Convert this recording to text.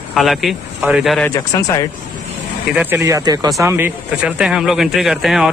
हालांकि, और इधर है जंक्शन साइड, इधर चली जाती है कौशाम्बी। तो चलते हैं हम लोग, एंट्री करते हैं और।